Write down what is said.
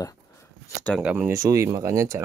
Sedang nggak menyusui, makanya jarang.